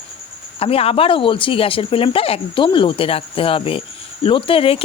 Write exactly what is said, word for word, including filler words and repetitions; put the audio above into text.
আমি আবারও বলছি, গ্যাসের ফ্লেমটা একদম লোতে রাখতে হবে। লোতে রেখে।